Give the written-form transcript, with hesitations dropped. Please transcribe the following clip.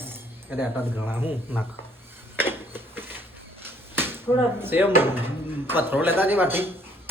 અરે આટલા જ ઘણા હું નાખ. થોડા. સેમ પથરો લેતા જે વાટી.